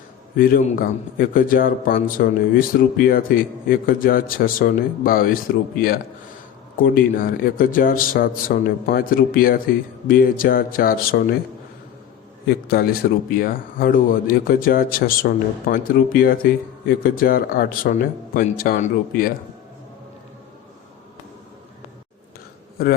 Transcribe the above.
વિરમગામ 1520 રૂપિયાથી 1622 રૂપિયા. કોડીનાર 1705 રૂપિયાથી 2441 રૂપિયા. હળવદ 1605 રૂપિયાથી 1855 રૂપિયા.